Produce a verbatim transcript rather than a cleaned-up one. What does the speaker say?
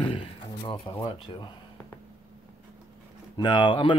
I don't know if I want to. No, I'm gonna.